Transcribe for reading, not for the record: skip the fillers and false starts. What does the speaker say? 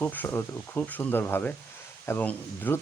খুব সুন্দরভাবে এবং দ্রুত।